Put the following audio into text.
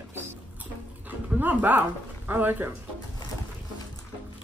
It's not bad. I like it.